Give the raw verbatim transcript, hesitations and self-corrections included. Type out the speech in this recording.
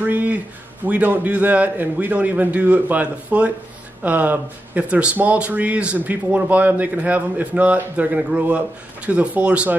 Tree. We don't do that, and we don't even do it by the foot. Uh, if they're small trees and people want to buy them, they can have them. If not, they're gonna grow up to the fuller size.